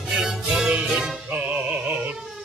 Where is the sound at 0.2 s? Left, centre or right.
Centre.